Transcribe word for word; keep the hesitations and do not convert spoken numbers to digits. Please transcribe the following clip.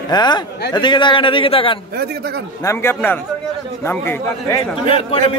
হ্যাঁ, এদিকে তাকান, এদিকে তাকান, এদিকে তাকান। নাম কি আপনার? নাম কি?